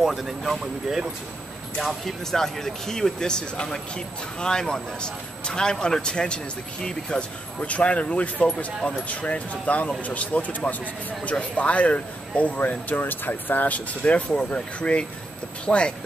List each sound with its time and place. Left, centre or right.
0.1 s speech: centre; by 15.9 s left